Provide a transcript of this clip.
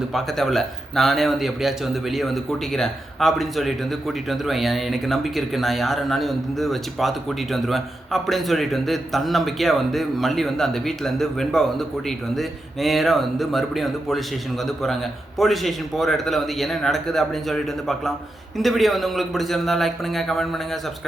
பார்க்க தேவையில்ல, நானே வந்து எப்படியாச்சும் வந்து வெளியே வந்து கூட்டிக்கிறேன் அப்படின்னு சொல்லிட்டு வந்து கூட்டிகிட்டு வந்துடுவேன். எனக்கு நம்பிக்கை இருக்குது, நான் யாருனாலும் வந்து வச்சு பார்த்து கூட்டிகிட்டு வந்துடுவேன் அப்படின்னு சொல்லிட்டு வந்து தன்னம்பிக்கையாக வந்து மல்லி வந்து அந்த வீட்டிலேருந்து வெண்பாவை வந்து கூட்டிகிட்டு வந்து நேராக வந்து மறுபடியும் வந்து போலீஸ் ஸ்டேஷனுக்கு வந்து போகிறாங்க. போலீஸ் ஸ்டேஷன் போகிற இடத்துல வந்து என்ன நடக்குது அப்படின்னு சொல்லிட்டு வந்து பார்க்கலாம். இந்த வீடியோ வந்து உங்களுக்கு பிடிச்சிருந்தா லைக் பண்ணுங்கள், கமெண்ட் பண்ணுங்கள், சப்ஸ்கிரைப்.